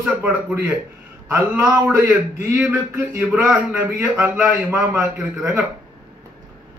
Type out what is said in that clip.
சந்தோஷப்படக்கூடிய அல்லாஹ்வுடைய தீனுக்கு இப்ராஹிம் நபியை அல்லாஹ் இமாம் ஆக்கியிருக்கிறாங்க.